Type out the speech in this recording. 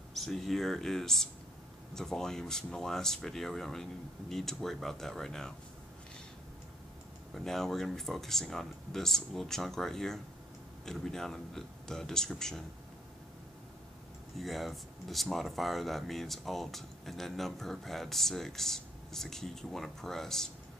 So here is the volumes from the last video. We don't really need to worry about that right now. But now we're going to be focusing on this little chunk right here. It'll be down in the description. You have this modifier that means Alt and then numpad 6 is the key you want to press.